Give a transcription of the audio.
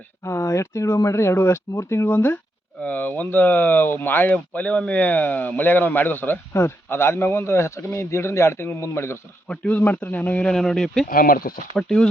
ಎಷ್ಟು ತಿಂಗಳು ಮಾಡ್ರಿ? ಎರಡು ಎಷ್ಟು 3 ತಿಂಗಳಿಗೆ ಒಂದು? ಒಂದು ಮಾಯ ಪಲ್ಯ ಒಮ್ಮೆ ಮಳೆಯಾಗ ನಾವು ಮಾಡಿದ್ರು ಸರ್. ಹಾಂ ರೀ. ಅದಾದ್ಮ್ಯಾಗ ಒಂದು ಹೆಚ್ಚು ಕಮ್ಮಿ 1.5ರಿಂದ 2 ತಿಂಗಳು ಮುಂದೆ ಮಾಡಿದ್ರು ಸರ್. ಒಟ್ಟು ಯೂಸ್ ಮಾಡ್ತೀರಿ nano urea, nano DAP? ಹಾಂ, ಮಾಡ್ತೀವಿ ಸರ್. ಒಟ್ಟು ಯೂಸ್.